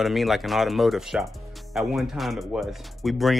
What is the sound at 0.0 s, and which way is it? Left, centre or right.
Speech, centre.